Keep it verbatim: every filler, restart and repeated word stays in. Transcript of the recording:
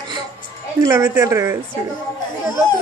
Y la mete al revés. Mira.